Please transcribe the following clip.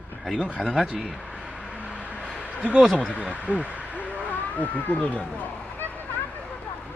아, 이건 가능하지. 뜨거워서 못할 것 같아. 오, 불꽃놀이 한다.